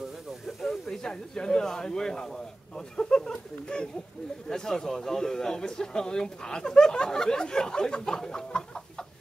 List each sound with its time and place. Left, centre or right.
0.6 s speech: centre